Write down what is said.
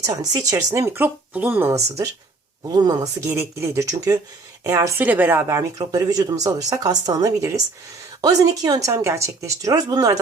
Bir tanesi içerisinde mikrop bulunmamasıdır. Bulunmaması gereklilidir. Çünkü eğer suyla beraber mikropları vücudumuza alırsak hastalanabiliriz. O yüzden iki yöntem gerçekleştiriyoruz. Bunlardan